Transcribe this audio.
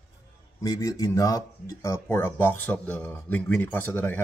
Maybe enough for a box of the linguine pasta that I have.